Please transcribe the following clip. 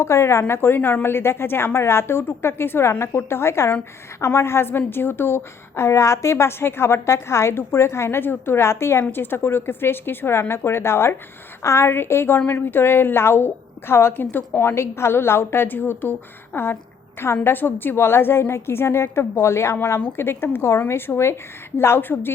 সহকারে রান্না করি। নর্মালি দেখা যায় আমার রাতেও টুকটাক কিছু রান্না করতে হয়, কারণ আমার হাজব্যান্ড যেহেতু রাতে বাসায় খাবারটা খায়, দুপুরে খায় না, যেহেতু রাতেই আমি চেষ্টা করি ওকে ফ্রেশ কিছু রান্না করে দেওয়ার। আর এই গরমের ভিতরে লাউ খাওয়া কিন্তু অনেক ভালো। লাউটা যেহেতু ঠান্ডা সবজি বলা যায় না, কি জানি একটা বলে, আমার আম্মুকে দেখতাম গরমের সময় লাউ সবজি।